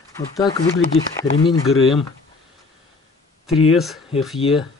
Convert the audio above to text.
Вот так выглядит ремень ГРМ 3S FE.